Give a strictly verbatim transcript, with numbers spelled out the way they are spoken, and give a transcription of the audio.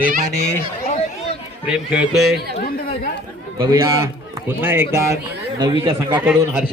प्रेमाने प्रेम खेळतोय. बघूया पुन्हा एकदा नववीच्या संघाकडून हर्ष.